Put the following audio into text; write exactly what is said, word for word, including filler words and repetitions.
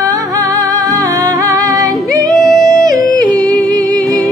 I need.